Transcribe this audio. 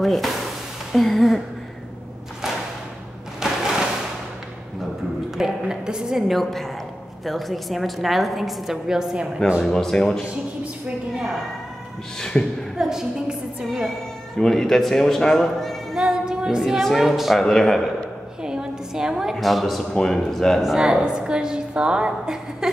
Wait. No, Wait, no, this is a notepad that looks like a sandwich. Nyla thinks it's a real sandwich. No, you want a sandwich? She keeps freaking out. Look, she thinks it's a real. You want to eat that sandwich, Nyla? Nyla, do you want a sandwich? All right, let her have it. Here, you want the sandwich? How disappointed is that, Nyla? Is that as good as you thought?